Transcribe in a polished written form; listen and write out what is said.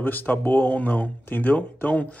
Ver se tá boa ou não, entendeu? Então,